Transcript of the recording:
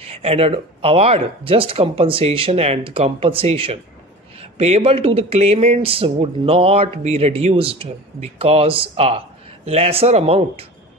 And award just compensation, and compensation payable to the claimants would not be reduced because a lesser amount.